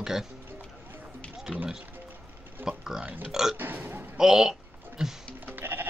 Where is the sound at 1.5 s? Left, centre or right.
Centre.